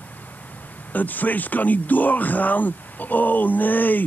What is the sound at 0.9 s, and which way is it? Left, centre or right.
A man's voice, left.